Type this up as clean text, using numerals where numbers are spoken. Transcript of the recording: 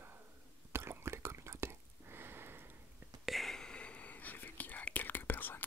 Dans l'onglet communauté. Et j'ai vu qu'il y a quelques personnes.